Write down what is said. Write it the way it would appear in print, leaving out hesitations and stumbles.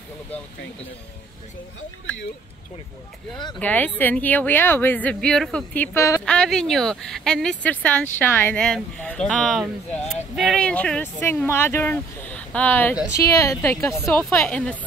So how old are you? 24. Guys, and here we are with the beautiful people Avenue and Mr. Sunshine, and very interesting modern chair, like a sofa and a